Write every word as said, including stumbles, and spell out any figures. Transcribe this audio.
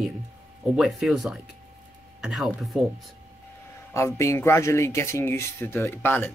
Of what it feels like and how it performs. I've been gradually getting used to the balance.